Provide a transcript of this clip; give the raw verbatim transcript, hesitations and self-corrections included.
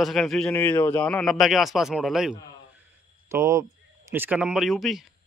Confusion भी हो जाना, नब्बे के आसपास मॉडल है यू। तो इसका नंबर यूपी।